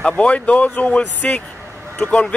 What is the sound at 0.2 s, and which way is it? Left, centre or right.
Speech, left.